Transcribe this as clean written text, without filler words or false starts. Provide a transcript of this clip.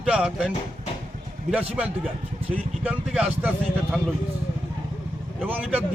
তাই 82 মাইল থেকে আনছে, সেই এখান থেকে আস্তে আস্তে এটা ঠান্ডা হয়ে গেছে এবং এটা।